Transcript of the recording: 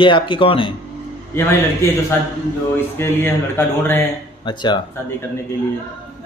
ये आपकी कौन है? ये हमारी लड़की है जो इसके लिए हम लड़का ढूंढ रहे हैं। अच्छा, शादी करने के लिए।